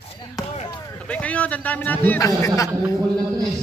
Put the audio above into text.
Sabay kayo, dandami natin. Pumukol ng tres.